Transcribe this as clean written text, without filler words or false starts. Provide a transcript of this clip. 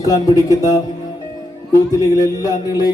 പിടിക്കുന്ന യൂത്ത് ലീഗിലെ എല്ലാ അംഗങ്ങളെയും.